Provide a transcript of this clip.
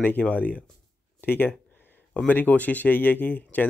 की बारी है, ठीक है। और मेरी कोशिश यही है कि चैनल।